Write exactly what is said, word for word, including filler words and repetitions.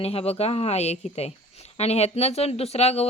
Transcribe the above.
आणि हा बघा, हा एक इथं आहे आणि ह्यातनं जो दुसरा गवत.